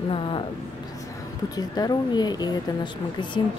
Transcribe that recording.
На пути здоровья, и это наш магазин.